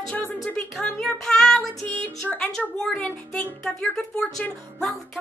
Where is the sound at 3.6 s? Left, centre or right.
Centre.